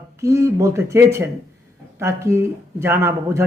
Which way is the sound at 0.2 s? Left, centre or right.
Centre.